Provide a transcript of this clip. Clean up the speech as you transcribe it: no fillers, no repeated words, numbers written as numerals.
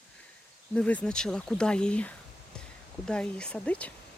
Не визначила, куди її садить.